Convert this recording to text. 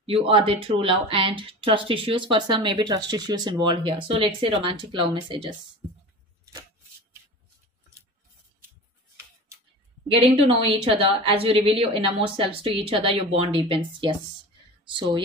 You are the true love, and trust issues. For some, maybe trust issues involved here. So let's say romantic love messages. Getting to know each other. As you reveal your innermost selves to each other, your bond deepens. Yes. So